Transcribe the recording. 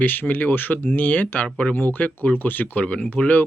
20 মিলি ওষুধ নিয়ে তারপরে মুখে কুলকুচি করবেন। ভুলেও।